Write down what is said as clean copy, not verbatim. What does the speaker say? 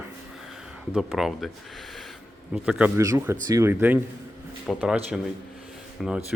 До правди. Ну, така движуха, цілий день потрачений на оцю.